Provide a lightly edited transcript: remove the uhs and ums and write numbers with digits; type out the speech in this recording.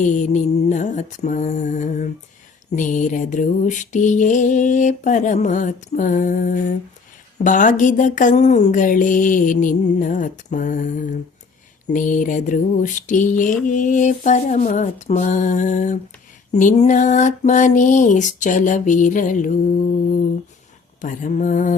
ನಿನ್ನಾತ್ಮ, ನೇರ ದೃಷ್ಟಿಯೇ ಪರಮಾತ್ಮ. ಬಾಗಿದ ಕಂಗಳೇ ನಿನ್ನಾತ್ಮ, ನೇರ ದೃಷ್ಟಿಯೇ ಪರಮಾತ್ಮ. ನಿನ್ನಾತ್ಮ ನಿಶ್ಚಲವಿರಲು ಪರಮಾ.